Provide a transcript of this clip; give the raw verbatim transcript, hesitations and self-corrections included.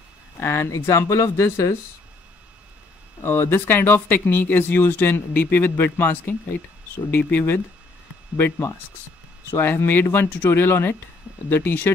An example of this is uh, this kind of technique is used in D P with bit masking, right? So D P with bit masks. So I have made one tutorial on it, the t-shirt.